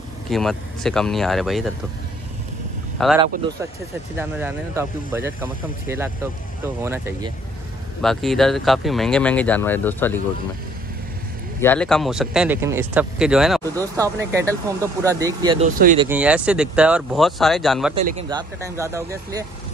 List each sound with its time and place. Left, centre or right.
0.3 s speech: centre
4.2 s speech: centre
8.0 s speech: centre
11.6 s speech: centre
17.9 s a man's voice: right
18.6 s speech: centre